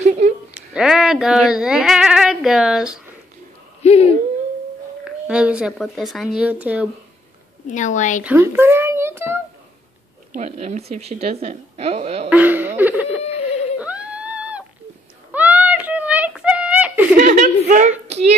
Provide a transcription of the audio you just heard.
There it goes, there it goes. Maybe we should put this on YouTube. No way. Can we put it on YouTube? What? Let me see if she does it. Oh, oh, oh, oh. Oh, she likes it. That's so cute.